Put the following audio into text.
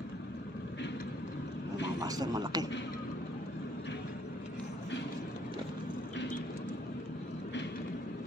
Ay, mga master, malaki.